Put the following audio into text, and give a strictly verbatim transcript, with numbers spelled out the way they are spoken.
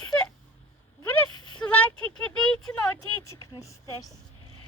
Burası sular çekirdeği için ortaya çıkmıştır.